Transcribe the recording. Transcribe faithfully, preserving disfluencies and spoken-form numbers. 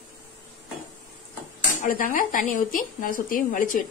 அவ்வளோதாங்க. தண்ணி ஊற்றி நல்லா சுற்றியும் வலிச்சு.